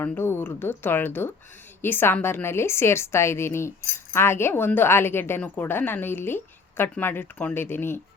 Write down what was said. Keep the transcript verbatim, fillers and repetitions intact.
ಹುರಿದು ತೊಳೆದು ಈ ಸಾಂಬಾರಿನಲ್ಲಿ ಸೇರಿಸ್ತಾ ಇದ್ದೀನಿ. ಹಾಗೆ ಒಂದು ಆಲೂಗೆಡ್ಡೆನೂ ಕೂಡ ನಾನು ಇಲ್ಲಿ ಕಟ್ ಮಾಡಿಟ್ಕೊಂಡಿದ್ದೀನಿ.